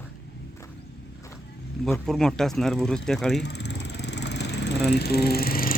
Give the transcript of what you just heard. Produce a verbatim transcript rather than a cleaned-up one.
भरपूर मोठा असणार बुरुज त्या काळी, परंतु.